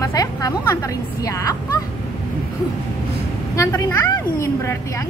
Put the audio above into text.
Saya, kamu nganterin siapa? Nganterin angin berarti.